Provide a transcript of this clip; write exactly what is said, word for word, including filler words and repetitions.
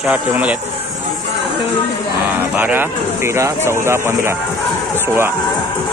ठेवणार आहेत. हां, बारा, तेरा, चौदा, पंधरा, सोळा.